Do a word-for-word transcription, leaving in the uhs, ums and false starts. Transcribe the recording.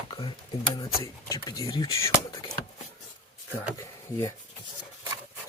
Іде на цей чи підігрів, чи що воно таке. Так, є.